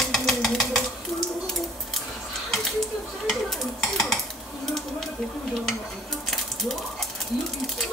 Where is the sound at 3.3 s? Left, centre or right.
Centre.